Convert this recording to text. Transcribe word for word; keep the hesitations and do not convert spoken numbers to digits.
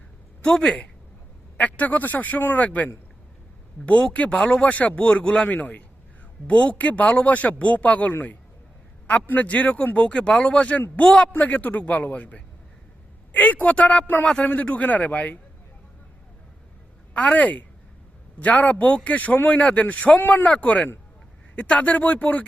তবে একটা কথা সবসময় মনে রাখবেন, বউকে ভালোবাসা বউয়ের গোলামি নয়, বউকে ভালোবাসা বউ পাগল নয়। আপনি যেরকম বউকে ভালোবাসেন, বউ আপনাকে এতটুকু ভালোবাসবে। এই কথাটা আপনার মাথার মধ্যে ঢুকে না রে ভাই। আরে যারা বউকে সময় না দেন, সম্মান না করেন, তাদের বই।